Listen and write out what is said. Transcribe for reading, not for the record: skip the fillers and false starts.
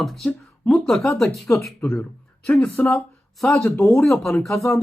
Mantık için mutlaka dakika tutturuyorum. Çünkü sınav sadece doğru yapanın kazandığı.